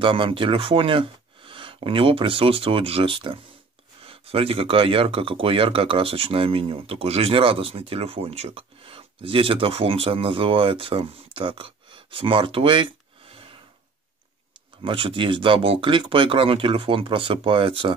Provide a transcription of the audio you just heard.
В данном телефоне у него присутствуют жесты. Смотрите, какое яркое красочное меню. Такой жизнерадостный телефончик. Здесь эта функция называется так, Smart Wake. Значит, есть double-click по экрану, телефон просыпается.